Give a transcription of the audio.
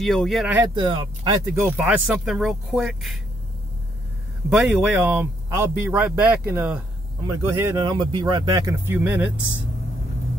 Yet I had to go buy something real quick. But anyway, I'll be right back, and I'm gonna go ahead and I'm gonna be right back in a few minutes.